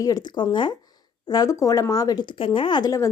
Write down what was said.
எடுத்துக்கோங்க. அதாவது கோல மாவு எடுத்துக்கோங்க. அதில்.